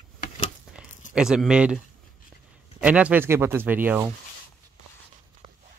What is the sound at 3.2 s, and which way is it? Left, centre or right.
Speech, right.